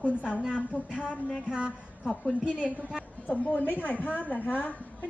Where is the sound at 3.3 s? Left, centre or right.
Left.